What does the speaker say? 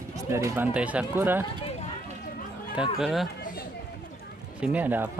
Dari Pantai Sakura kita ke sini ada apa?